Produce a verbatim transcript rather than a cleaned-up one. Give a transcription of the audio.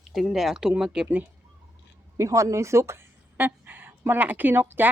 จึงได้เอาถุงมาเก็บนี่ มีฮอดหน่วยสุก มะละขี้นกจ้า